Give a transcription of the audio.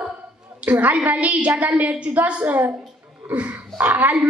Ал Вали, жардам берүүчү дос. Ал.